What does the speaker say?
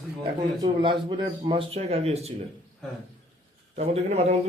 এখন তো লাস্ট বোধহয় মাস 6 আগে এসেছিলেন। হ্যাঁ। তার মধ্যে এখানে মাথা।